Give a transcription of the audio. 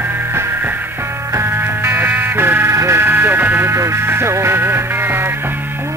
I stood very still by the windowsill, and I